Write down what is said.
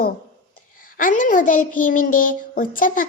അന്നു മുതൽ ഭീമിന്റെ ഉച്ചഭക്ഷണം.